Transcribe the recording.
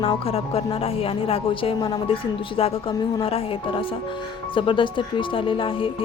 नाव खराब करणार आहे आणि राघवच्या मनामध्ये सिंधूची जागा कमी होणार आहे. तर असा जबरदस्त ट्विस्ट आलेला आहे.